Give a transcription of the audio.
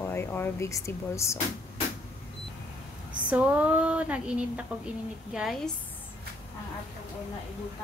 Or vegetable soup. So, nag-init na kog ininit, guys. Ang atong una ibutang.